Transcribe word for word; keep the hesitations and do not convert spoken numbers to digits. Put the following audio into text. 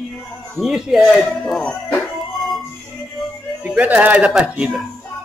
Nice Edson. cinquenta reais a partida.